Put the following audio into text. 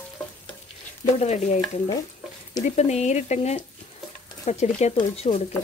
ഇതിവിടെ റെഡി ആയിട്ടുണ്ട്. ഇതിപ്പോൾ നേരിട്ടങ്ങ് പച്ചടിക്കകത്ത് ഒഴിച്ചു കൊടുക്കരുത്.